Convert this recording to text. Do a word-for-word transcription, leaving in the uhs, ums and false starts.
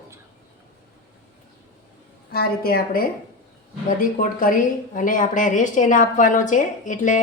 આ રીતે આપણે બધી કોટ કરી અને આપણે રેસ્ટ એને આપવાનો છે એટલે.